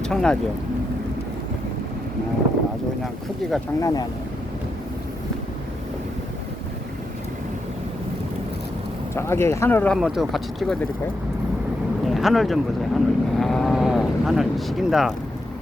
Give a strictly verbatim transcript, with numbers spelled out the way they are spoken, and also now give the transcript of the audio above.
엄청나죠. 아, 아주 그냥 크기가 장난이 아니에요. 저기 하늘을 한번 또 같이 찍어 드릴까요? 예, 하늘 좀 보세요. 하늘. 아, 하늘 죽인다.